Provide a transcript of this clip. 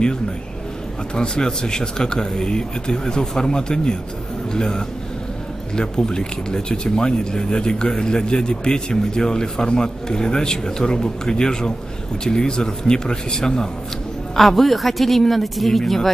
Мирной. А трансляция сейчас какая? И этого формата нет для публики, для тети Мани, для дяди Пети мы делали формат передачи, который бы придерживал у телевизоров непрофессионалов. А вы хотели именно на телевидении?